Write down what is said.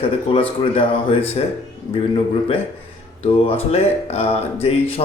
সাথে কোলাজ করে দেওয়া হয়েছে বিভিন্ন গ্রুপে। তো আসলে যেই।